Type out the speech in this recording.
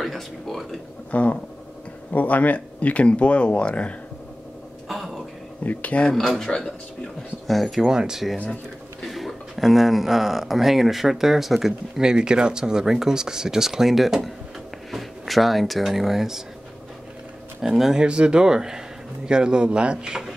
Already has to be boiling. Oh. Well, I mean, you can boil water. Oh, okay. You can. I would try that, to be honest. If you wanted to, you know. Here, take your word. And then I'm hanging a shirt there so I could maybe get out some of the wrinkles because I just cleaned it. Trying to, anyways. And then here's the door. You got a little latch.